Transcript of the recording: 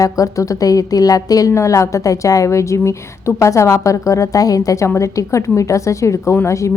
करतो, तर ते तिला तेल न लावता त्याच्याऐवजी मी तुपाचा वापर करत आहे आणि त्याच्यामध्ये तिखट मीठ असं शिडकवून अशी मी.